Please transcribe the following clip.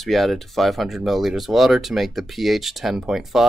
To be added to 500 milliliters of water to make the pH 10.5.